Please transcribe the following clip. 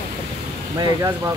मैं एजाज बाग।